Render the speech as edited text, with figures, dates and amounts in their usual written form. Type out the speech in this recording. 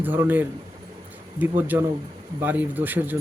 ধরনের বিপজ্জনক বাড়ির দোষের জন্য।